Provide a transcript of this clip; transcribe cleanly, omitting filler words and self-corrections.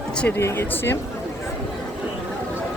İçeriye geçeyim.